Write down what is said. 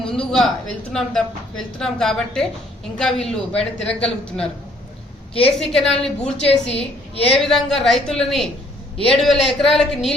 ముందుగా వెళ్తున్నాం కాబట్టి ఇంకా వీళ్ళు బయట తిరగలుగుతున్నారు. కేసీ కెనాల్ని బూర్చేసి ఏ విధంగా రైతులని 7,000 ఎకరాలకి నీళ్లు.